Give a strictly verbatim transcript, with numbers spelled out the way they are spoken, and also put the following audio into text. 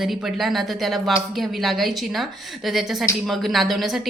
आजारी पडला ना, तर त्याला वाफ घ्यावी लागायची ना, तर त्याच्यासाठी मग नादवण्यासाठी.